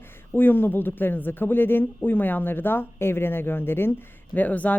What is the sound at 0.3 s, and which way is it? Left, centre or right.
A woman's voice, left.